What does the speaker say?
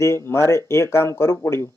મારે એ કામ કરવું પડ્યું.